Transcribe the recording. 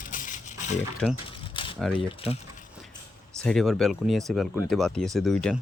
এই একটা আর এই একটা। সাইডে আবার ব্যালকনি আছে, ব্যালকনিতে বাতি আছে দুইটা।